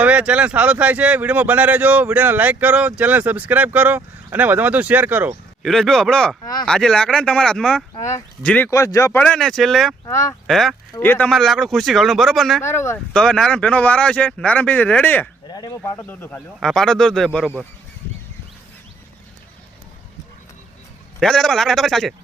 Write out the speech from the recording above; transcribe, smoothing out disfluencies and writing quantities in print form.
હવે ચેલેન્જ ચાલુ થાય છે. વિડીયોમાં બના રહેજો, વિડીયોને લાઈક કરો, ચેનલ સબસ્ક્રાઇબ કરો અને વધુમાં વધુ શેર કરો. યુવરાજભાઈ, હબળો. આજે લાકડા ને તમારા હાથમાં, જેની કોચ જ પડે ને છેલ્લે, હે, એ તમારે લાકડું ખુશી ઘાલનું, બરોબર ને? બરોબર. તો હવે નારાયણ ભાઈનો વાર આવે છે. નારાયણભાઈ, રેડી? રેડી, હું પાટો દોર દઉં ખાલી. હા, પાટો દોર દે, બરોબર. યાદ તમારે લાકડા તો ચાલશે.